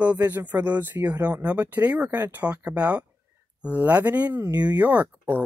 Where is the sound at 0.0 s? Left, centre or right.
Centre.